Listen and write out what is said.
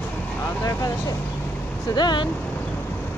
I'll clarify that shit. So then,